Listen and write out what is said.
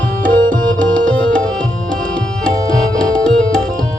(no speech)